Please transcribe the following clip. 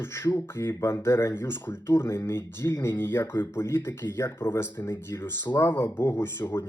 Шевчук і Бандера Ньюс культурний, недільний, ніякої політики, як провести неділю. Слава Богу, сьогодні.